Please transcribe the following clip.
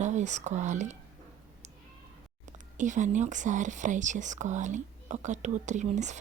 వేసుకోవాలి. ఇవన్నీ ఒకసారి ఫ్రై చేసుకోవాలి. ఒక 2-3 మినిట్స్.